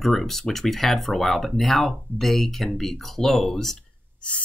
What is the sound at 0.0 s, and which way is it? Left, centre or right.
Speech, centre.